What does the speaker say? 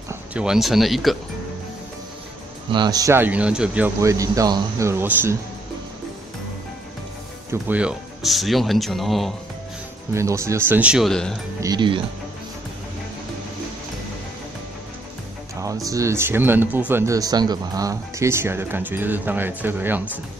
就完成了一个。那下雨呢，就比较不会淋到那个螺丝，就不会有使用很久，然后那边螺丝就生锈的疑虑了。好，是前门的部分，这三个把它贴起来的感觉就是大概这个样子。